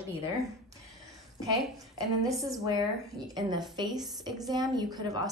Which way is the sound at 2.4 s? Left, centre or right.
Centre.